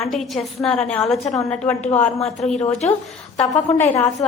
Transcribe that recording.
ఇలాంటివి చేస్తున్నారనే ఆలోచన ఉన్నటువంటి వారు మాత్రం ఈరోజు తప్పకుండా ఈ రాశి.